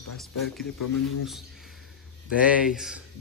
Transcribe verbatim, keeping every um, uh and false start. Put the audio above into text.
Tá? Espero que dê pelo menos uns dez,